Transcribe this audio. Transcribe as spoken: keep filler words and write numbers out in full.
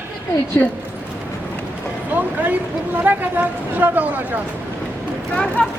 İçin. Son kayıp bulunana kadar burada olacağız. Ferhat.